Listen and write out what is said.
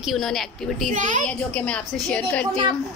की उन्होंने एक्टिविटीज़ दी है जो कि मैं आपसे शेयर करती हूँ।